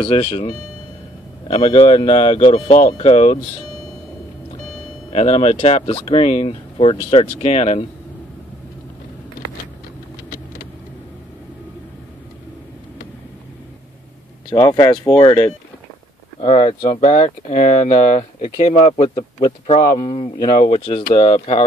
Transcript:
Position. I'm gonna go ahead and go to fault codes, and then I'm gonna tap the screen for it to start scanning. So I'll fast forward it. Alright, so I'm back, and it came up with the problem, you know, which is the power.